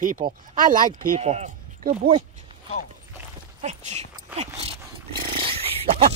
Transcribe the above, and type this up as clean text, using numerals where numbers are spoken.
People. I like people. Good boy.